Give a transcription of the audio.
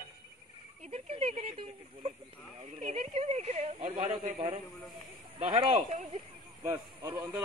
इधर क्यों देख रहे तुम? इधर क्यों देख रहे हो? और बाहर आओ, थोड़ा बाहर आओ, बाहर आओ बस, और अंदर।